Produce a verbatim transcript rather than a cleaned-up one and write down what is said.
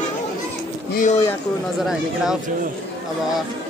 यही हो यहाँको नजारा होइन केटा हो। अब।